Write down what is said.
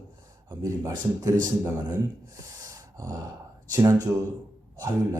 미리 말씀드렸습니다만은 지난주 화요일 날.